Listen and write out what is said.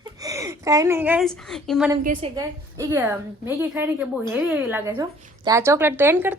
કાંઈ નહીં ગાઈસ, એ મને એમ કહે છે ગાય, એ કે મેગી ખાઈને કે બહુ હેવી હેવી લાગે છે, તો આ ચોકલેટ તો એન કરતા.